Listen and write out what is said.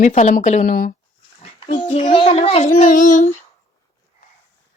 ఫలము కలుగును? మీకేమి ఫలము కలుగును?